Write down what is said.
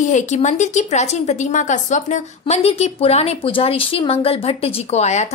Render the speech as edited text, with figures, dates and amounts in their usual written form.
है कि मंदिर की प्राचीन प्रतिमा का स्वप्न मंदिर के पुराने पुजारी श्री मंगल भट्ट जी को आया था।